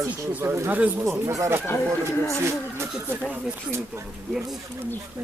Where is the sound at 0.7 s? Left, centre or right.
Right.